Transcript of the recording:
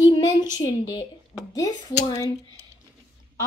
He mentioned it. This one.